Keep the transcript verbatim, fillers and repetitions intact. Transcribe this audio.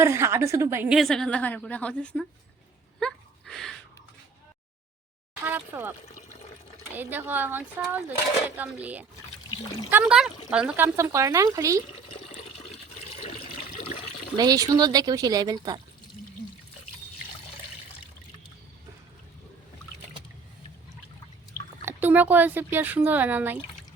Ado শুধু ভেঙে গেছে গেলা হয় পুরো হচ্ছিস না, খারাপ স্বভাব। এই দেখো এখন চাউল ধুচ্ছে কামলিয়ে কাম কর ভালো তো কাম সাম করে না, খালি বেশি সুন্দর দেখে বেশি লেভেল তার। আর তোমরা কয়েছে পিয়ার সুন্দর হয় না নাই?